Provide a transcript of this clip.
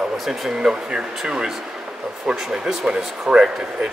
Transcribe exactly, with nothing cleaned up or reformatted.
Uh, what's interesting to note here too is, unfortunately, this one is correct, it's